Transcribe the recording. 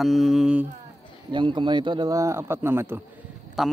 Yang kemarin itu adalah apa nama itu?